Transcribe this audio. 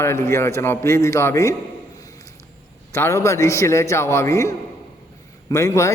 တဲ့လူတွေကတော့ကျွန်တော်ပြေးပြီးသွားပြီ။ဒါတော့ပတ်ဒီရှစ်လဲကျသွားပြီ။မိန်းခွက်။